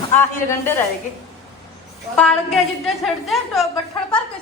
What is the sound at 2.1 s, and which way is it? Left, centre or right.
A woman's voice, centre.